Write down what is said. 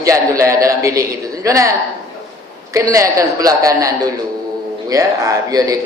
Hujan tu lah dalam bilik itu. Macam mana? Kenakan sebelah kanan dulu, ya. Biar dia.